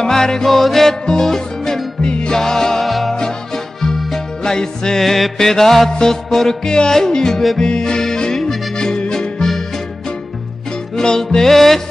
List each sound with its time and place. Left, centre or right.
0.0 s music: centre
0.5 s mantra: centre
1.0 s music: left
2.0 s music: left
2.3 s music: centre
2.8 s music: centre
3.2 s music: centre
5.0 s mantra: centre
5.9 s music: left
7.1 s music: centre
11.0 s mantra: centre